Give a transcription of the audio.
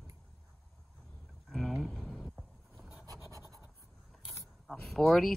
No. A 40.